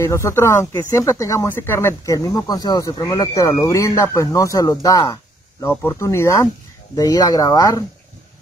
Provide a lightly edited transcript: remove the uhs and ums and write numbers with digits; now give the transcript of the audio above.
Nosotros, aunque siempre tengamos ese carnet que el mismo Consejo Supremo Electoral lo brinda, pues no se los da la oportunidad de ir a grabar.